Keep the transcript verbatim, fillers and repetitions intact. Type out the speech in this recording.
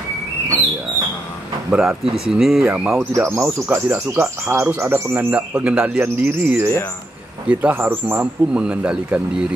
Ya. Berarti di sini ya mau tidak mau, suka tidak suka, harus ada pengendalian diri ya. Ya. Kita harus mampu mengendalikan diri.